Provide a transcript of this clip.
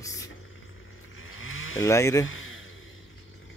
El aire.